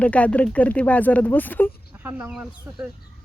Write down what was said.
अद्रक करते बाजारात बसून. हा ना मला.